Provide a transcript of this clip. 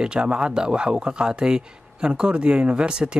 Jaamacadda waxa uu ka qaatay Concordia University.